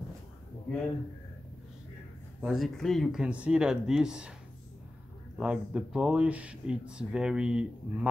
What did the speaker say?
Again, basically you can see that this, like the polish, it's very